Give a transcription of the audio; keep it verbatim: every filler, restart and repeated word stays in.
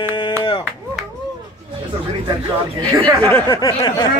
It's a really dead crowd here.